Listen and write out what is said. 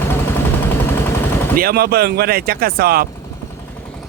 เดี๋ยวมาเบิ่งว่าได้จักกระสอบ